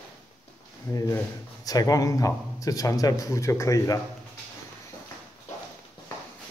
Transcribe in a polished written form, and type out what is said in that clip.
那个采光很好，这床再铺就可以了。